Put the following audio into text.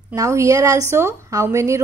Now here also how many